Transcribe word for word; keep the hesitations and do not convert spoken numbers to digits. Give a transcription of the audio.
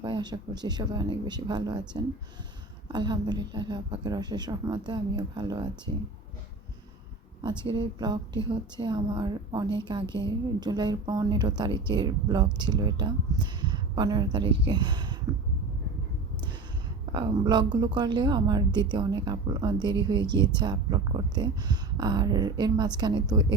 সবাই আশা করছি সবাই অনেক বেশি ভালো আছেন। আলহামদুলিল্লাহ, আল্লাহ পাকের অশেষ রহমতে আমিও ভালো আছি। আজকের এই ব্লগটি হচ্ছে আমার অনেক আগে, জুলাইয়ের পনেরো তারিখের ব্লগ ছিল এটা। পনেরো তারিখে ব্লগগুলো করলেও আমার দিতে অনেক দেরি হয়ে গিয়েছে আপলোড করতে। আর এর মাঝখানে তো।